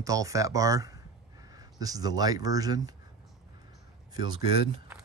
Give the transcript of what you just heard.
All Fat Bar. This is the light version. Feels good.